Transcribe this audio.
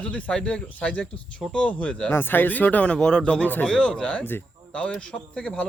যদি সাইজে একটু ছোট হয়ে যায়, না, সাইজ ছোট হবে না, বড় ডবল সাইজ হয়েও যায়, জি, তাও এর সব থেকে ভালো।